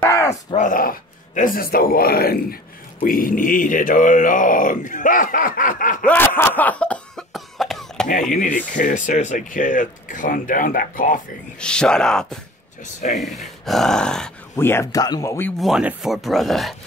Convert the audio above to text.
Yes, brother! This is the one we needed all along. Man, you need to seriously calm down that coughing. Shut up. Just saying. We have gotten what we wanted for, brother.